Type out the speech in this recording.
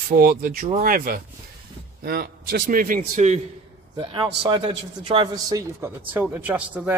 For the driver. Now, just moving to the outside edge of the driver's seat, you've got the tilt adjuster there.